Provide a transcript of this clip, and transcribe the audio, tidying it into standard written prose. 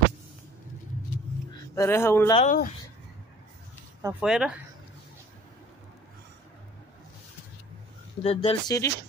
Pero es a un lado, afuera de Del City.